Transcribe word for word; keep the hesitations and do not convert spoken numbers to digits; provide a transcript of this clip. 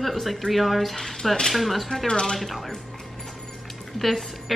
It was like three dollars, but for the most part they were all like a dollar. This